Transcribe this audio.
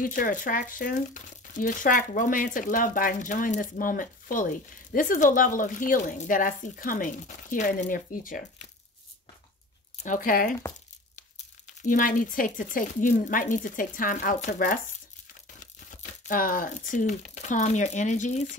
Future attraction. You attract romantic love by enjoying this moment fully. This is a level of healing that I see coming here in the near future. Okay. You might need to take time out to rest, to calm your energies.